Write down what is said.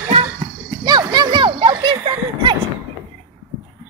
No, no, no, no, get from the kite.